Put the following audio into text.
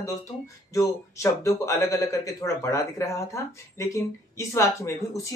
दोस्तों, जो शब्दों को अलग अलग करके थोड़ा बड़ा दिख रहा था, लेकिन इस वाक्य में भी उसी।